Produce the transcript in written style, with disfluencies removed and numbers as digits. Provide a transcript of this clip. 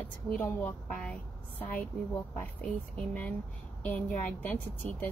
We don't walk by sight, we walk by faith. Amen. And your identity does